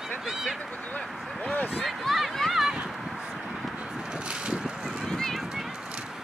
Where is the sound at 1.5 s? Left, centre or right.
Left.